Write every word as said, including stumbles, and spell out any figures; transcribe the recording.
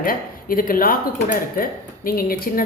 இதுக்கு லாக்கு கூட இருக்குது. நீங்கள் இங்கே சின்ன.